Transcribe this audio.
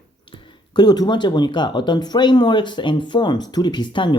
그리고 두 번째 보니까 어떤 frameworks and forms, 둘이 비슷한.